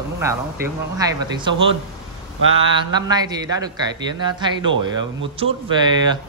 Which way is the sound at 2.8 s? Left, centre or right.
Centre.